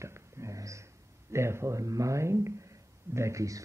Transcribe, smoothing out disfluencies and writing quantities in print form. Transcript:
Yes. Therefore, a mind that is